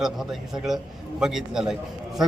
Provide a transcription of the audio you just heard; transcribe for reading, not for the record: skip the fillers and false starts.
होता, हे सगळं बघितलेलं आहे.